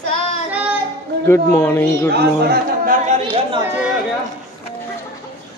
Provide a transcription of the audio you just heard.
Good morning, good morning.